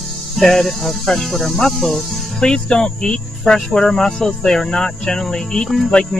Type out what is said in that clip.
Bed of freshwater mussels. Please don't eat freshwater mussels. They are not generally eaten like